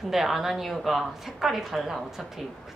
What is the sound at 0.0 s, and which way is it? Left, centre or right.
A woman's voice, centre.